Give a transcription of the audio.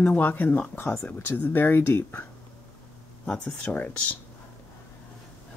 In the walk-in closet, which is very deep. Lots of storage.